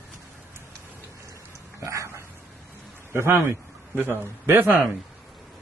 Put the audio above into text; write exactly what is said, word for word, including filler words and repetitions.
بفرمایید. بفرمایید. بفرمایید.